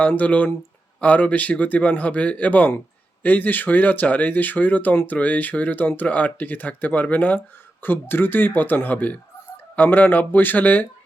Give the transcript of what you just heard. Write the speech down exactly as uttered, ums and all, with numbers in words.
আন্দোলন আরও বেশি গতিবান হবে এবং এই যে স্বৈরাচার, এই যে স্বৈরতন্ত্র, এই স্বৈরতন্ত্র আর টিকে থাকতে পারবে না, খুব দ্রুতই পতন হবে। আমরা নব্বই সালে।